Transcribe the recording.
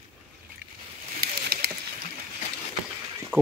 Ficou.